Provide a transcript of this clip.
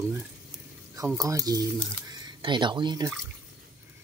Không có gì mà thay đổi hết đó.